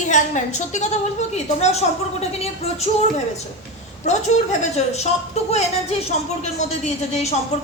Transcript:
হ্যাংম্যান। সত্যি কথা বলবো কি, তোমরা সম্পর্কটাকে নিয়ে প্রচুর ভেবেছো, প্রচুর ভেবেছো, সবটুকু এনার্জি সম্পর্কের মধ্যে দিয়েছো যে এই সম্পর্ক।